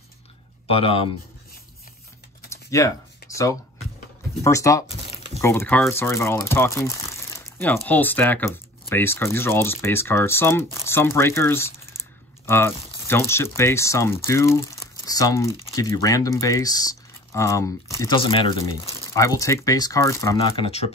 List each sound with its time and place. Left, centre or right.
0.7 s speech: left
2.5 s typing: centre
4.4 s speech: centre
5.1 s a sound: left
5.4 s speech: centre